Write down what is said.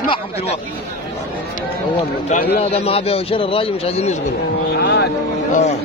معهم دلوقتي. لا ده مع بيع وشراء الراجل مش عايزين نشغله.